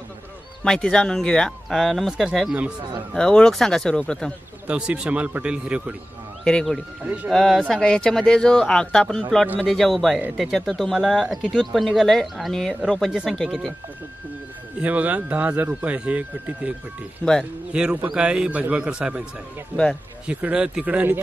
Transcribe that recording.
माहिती जाणून घेऊया. नमस्कार साहेब. नमस्ते सर. ओळख सांगा सर्वप्रथम. तौसिफ शमाल पटेल, हिरेकोडी. हिरेकोडी. सांगा, ह्याच्यामध्ये जो आता आपण प्लॉटमध्ये ज्या उभा आहे त्याच्यात तुम्हाला किती उत्पन्न निघालं आहे आणि रोपांची संख्या किती आहे? हे बघा, 10,000 रुपये, हे एक पट्टी, ते एक पट्टी. हे रोपं काय बजबळकर साहेबांचं आहे. इकडं तिकडं आणि.